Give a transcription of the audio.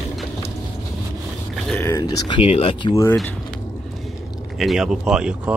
And just clean it like you would any other part of your car.